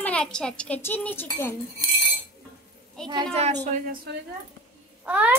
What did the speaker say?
বানাচ্ছে আজকে chilli chicken. এখানে সরে যা, সরে যা। আর।